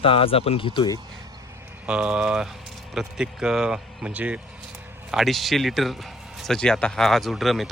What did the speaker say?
आता आज आपण घेतोय प्रत्येक म्हणजे 250 लिटरचं जे आता हा जो ड्रम आहे.